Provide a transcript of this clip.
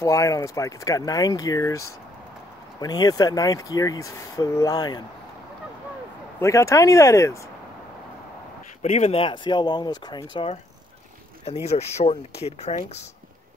Flying on this bike. It's got 9 gears. When he hits that 9th gear, he's flying. Look how tiny that is. But even that, see how long those cranks are? And these are shortened kid cranks.